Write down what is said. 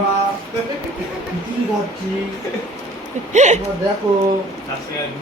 খিচুড়ি খাচ্ছি, তোমরা দেখো।